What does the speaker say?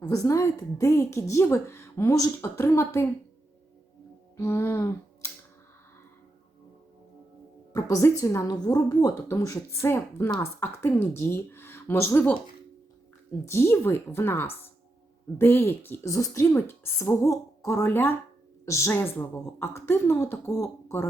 Ви знаєте, деякі діви можуть отримати пропозицію на нову роботу, тому що це в нас активні дії. Можливо, діви в нас деякі зустрінуть свого короля жезлового, активного такого короля.